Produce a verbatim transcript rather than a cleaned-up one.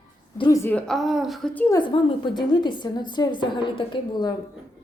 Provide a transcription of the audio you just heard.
Друзі, а хотіла з вами поділитися, ну це взагалі таке було.